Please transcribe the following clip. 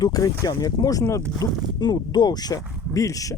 Укриттям як можна, ну, довше, більше.